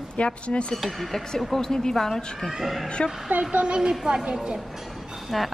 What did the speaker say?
Já přinesu to ti, tak si ukousni ty vánočky. Šup. Tady to není pro děti. Ne.